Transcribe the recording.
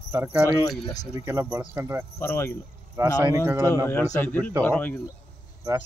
ತರಕಾರಿ ಪರವಾಗಿಲ್ಲ ಸರ್. ಇದಕ್ಕೆಲ್ಲ ಬಳಸ್ಕೊಂಡ್ರೆ ಪರವಾಗಿಲ್ಲ. ರಾಸಾಯನಿಕಗಳನ್ನ ಬಳಸೋದು ಬಿಟ್ಟು ಪರವಾಗಿಲ್ಲ.